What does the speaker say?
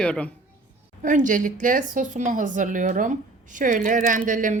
Öncelikle sosumu hazırlıyorum. Şöyle rendelemiş.